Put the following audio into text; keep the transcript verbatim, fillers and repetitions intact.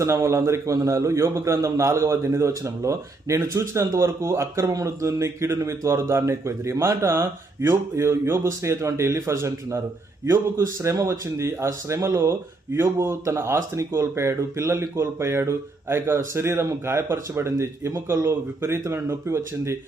నామములో అందరికీ వందనాలు. యోబు గ్రంథం నాలుగవ ఎనిమిదవ వచనంలో, నేను చూచినంత వరకు అక్రమమును దున్ని కీడును విత్తువారు దాన్ని ఎక్కువ. ఈ మాట యోబు యోబు స్నేహితుడు అంటే ఎలిఫజ్ అంటున్నారు. యోబుకు శ్రమ వచ్చింది. ఆ శ్రమలో యోబు తన ఆస్తిని కోల్పోయాడు, పిల్లల్ని కోల్పోయాడు, ఆ యొక్క శరీరం గాయపరచబడింది, ఎముకల్లో విపరీతమైన నొప్పి వచ్చింది.